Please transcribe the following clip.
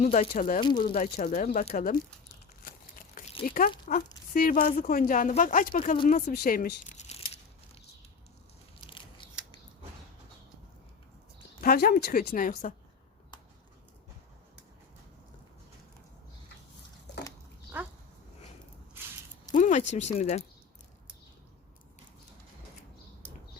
Bunu da açalım, bunu da açalım. Bakalım. İka, ah, sihirbazlık oyuncağını. Bak aç bakalım nasıl bir şeymiş. Tavşan mı çıkıyor içinden yoksa? Al. Bunu mu açayım şimdi de?